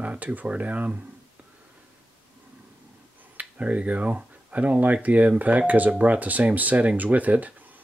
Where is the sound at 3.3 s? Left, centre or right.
Right.